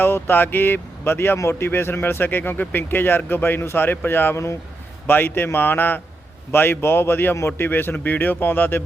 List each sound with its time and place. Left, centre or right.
0.0 s a man's voice: left